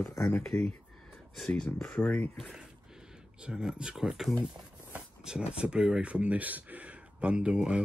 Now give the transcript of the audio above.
Of Anarchy Season 3. So that's quite cool. So that's the Blu-ray from this bundle. I